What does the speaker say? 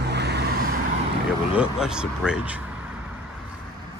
Have a look, that's the bridge.